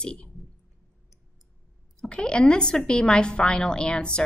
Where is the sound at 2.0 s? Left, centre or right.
Centre.